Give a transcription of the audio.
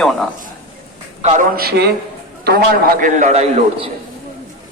না, কারণ সে তোমার ভাগের লড়াই লড়ছে।